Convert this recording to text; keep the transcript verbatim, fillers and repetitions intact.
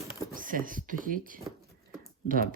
Все стоїть добре.